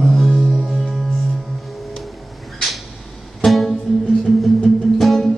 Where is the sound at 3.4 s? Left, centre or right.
Centre.